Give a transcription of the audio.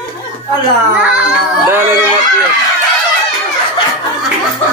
Ala. Dali ni Matthew.